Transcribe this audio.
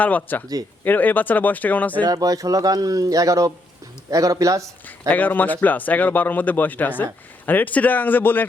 আর বাচ্চা। জি। এই বাচ্চাটার বয়সটা কেমন আছে? এটার বয়স হলো গান 11 প্লাস। 11 মাস প্লাস, 11-12-র মধ্যে বয়সটা আছে। আর রেড চিটাগাং যে বললেন।